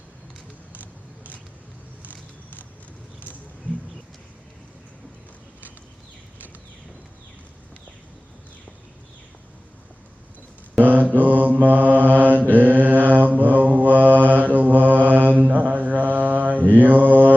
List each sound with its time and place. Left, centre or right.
10.8 s mantra: right